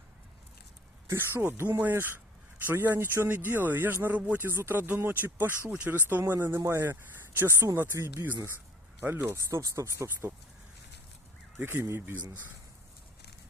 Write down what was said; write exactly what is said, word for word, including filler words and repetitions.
Ти що, думаєш, що я нічого не делаю? Я ж на роботі з утра до ночі пашу, через то в мене немає часу на твій бізнес. Алло, стоп, стоп, стоп, стоп. Який мій бізнес?